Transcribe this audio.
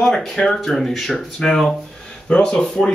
A lot of character in these shirts. Now, they're also 40.